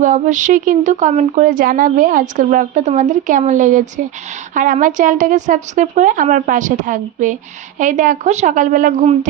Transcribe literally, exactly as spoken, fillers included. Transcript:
অবশ্যই কিন্তু কমেন্ট করে জানাবে আজকের ব্লগটা তোমাদের কেমন লেগেছে, আর আমার চ্যানেলটাকে সাবস্ক্রাইব করে আমার পাশে থাকবে। এই দেখো সকালবেলা ঘুম।